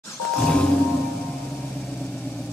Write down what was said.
(no speech)